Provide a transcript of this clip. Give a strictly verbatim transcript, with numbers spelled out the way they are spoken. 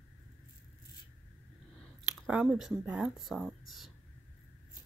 Probably some bath salts.